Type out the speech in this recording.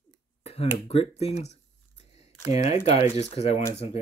kind of grip things. And I got it just because I wanted something.